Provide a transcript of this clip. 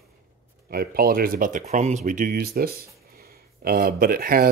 I apologize about the crumbs. We do use this, but it